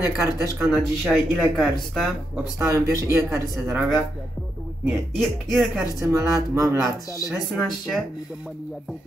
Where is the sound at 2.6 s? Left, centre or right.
Right.